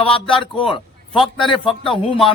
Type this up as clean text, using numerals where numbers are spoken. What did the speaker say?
જવાબદાર કોણ? ફક્ત અને ફક્ત હું માનું.